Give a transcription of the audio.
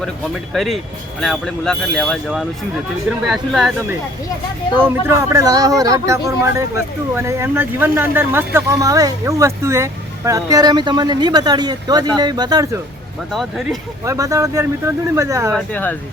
Comment કરી અને આપણે મુલાકાત લેવા જવાનું શું છે. તો વિક્રમભાઈ, આ શું લાયા તમે? તો મિત્રો, આપણે લાયા હો રાજ ઠાકોર માટે એક વસ્તુ અને એમના જીવનના અંદર મસ્ત કામ આવે એવું વસ્તુ છે, પણ અત્યારે અમે તમને નહીં બતાડીએ તો જ એને બતાડશો. બતાવો ખરી. હવે બતાડો ત્યારે મિત્રો થોડી મજા આવે. વાત એ હાચી.